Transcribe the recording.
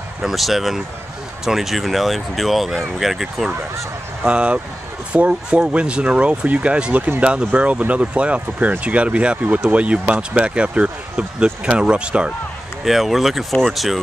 Number 7, Tony Juvenelli. We can do all that, and we got a good quarterback. So. Four wins in a row for you guys, looking down the barrel of another playoff appearance. You got to be happy with the way you've bounced back after the kind of rough start. Yeah, we're looking forward to it.